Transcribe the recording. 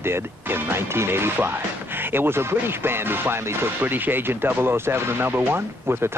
Did in 1985. It was a British band who finally took British Agent 007 to number one with the